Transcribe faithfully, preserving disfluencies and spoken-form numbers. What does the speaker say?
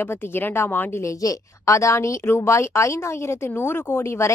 இருபத்தி இரண்டாம் ஆண்டிலேயே அதானி ரூபாய் ஐந்தாயிரத்து நூறு கோடி வரை.